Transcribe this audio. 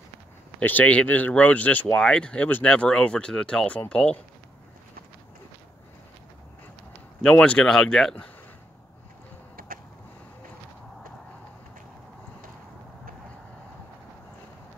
They say the road's this wide. It was never over to the telephone pole. No one's going to hug that.